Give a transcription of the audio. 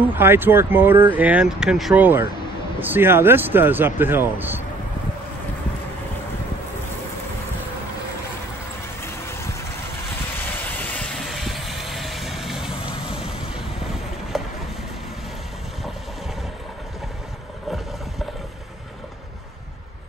High torque motor and controller. Let's see how this does up the hills.